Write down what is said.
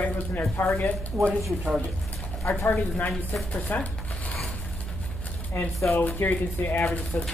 Right within their target. What is your target? Our target is 96%. And so here you can see average, it says